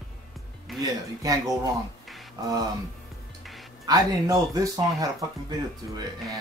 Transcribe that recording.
Yeah, you can't go wrong. I didn't know this song had a fucking video to it, and